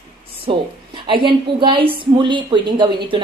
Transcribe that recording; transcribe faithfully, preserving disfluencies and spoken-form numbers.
So, ayan po guys, muli pwedeng gawin ito.